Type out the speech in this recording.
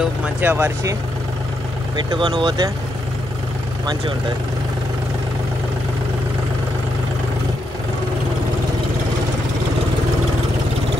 మంచిగా వర్షి పెట్టుకొని పోతే మంచిగా ఉంటుంది.